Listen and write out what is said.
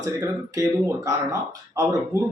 பிரச்சனைகளுக்கு கேதுவும் ஒரு காரணம். அவரை குரு.